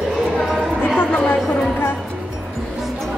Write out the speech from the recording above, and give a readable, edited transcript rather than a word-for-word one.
Wypadła moja koronka.